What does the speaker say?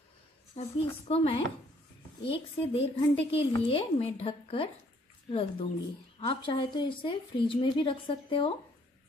अभी इसको मैं 1 से 1.5 घंटे के लिए मैं ढककर रख दूंगी। आप चाहे तो इसे फ्रिज में भी रख सकते हो।